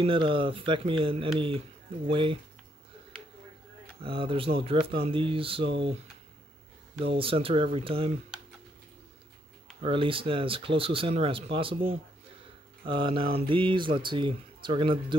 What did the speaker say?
It affect me in any way. There's no drift on these, so they'll center every time, or at least as close to center as possible. Now on these, let's see. So we're gonna do